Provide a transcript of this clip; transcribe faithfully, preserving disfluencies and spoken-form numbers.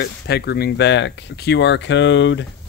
Pet grooming vac, Q R code.